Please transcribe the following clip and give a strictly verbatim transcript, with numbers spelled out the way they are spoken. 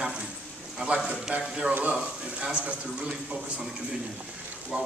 Happening. I'd like to back Daryl up and ask us to really focus on the communion. While